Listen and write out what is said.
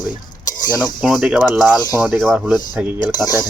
যেন কোনো দিক আবার লাল, কোনো দিক আবার হলুদ থাকে গেলে, কাঁচা।